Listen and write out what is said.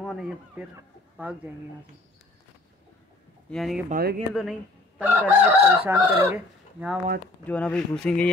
ना ये फिर भाग जाएंगे यहाँ से, यानी कि भागेंगे तो नहीं, तंग करेंगे, परेशान करेंगे, यहाँ वहाँ जो है ना भाई घुसेंगे।